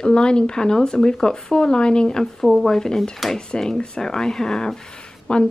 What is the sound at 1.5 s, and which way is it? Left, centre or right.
Speech, left.